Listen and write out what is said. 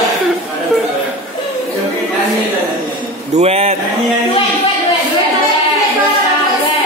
Duet. Duet.